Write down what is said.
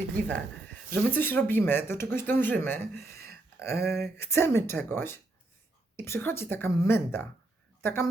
Że my coś robimy, do czegoś dążymy, chcemy czegoś i przychodzi taka menda. Taka